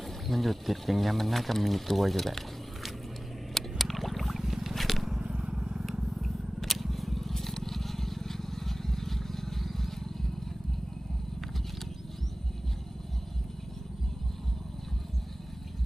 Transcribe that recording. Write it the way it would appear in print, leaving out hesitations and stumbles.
มันอยู่ติดอย่างเงี้ยมันน่าจะมีตัวอยู่แหละ